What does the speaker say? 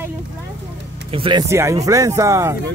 Influencia, influenza.